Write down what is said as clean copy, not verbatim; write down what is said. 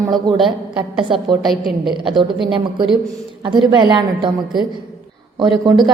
നമ്മളെ കൂടെ കട്ട സപ്പോർട്ടായിട്ടുണ്ട്. അതുകൊണ്ട് പിന്നെ അതൊരു ബലമാണ് കേട്ടോ നമുക്ക്. ഓരെ കൊണ്ട്.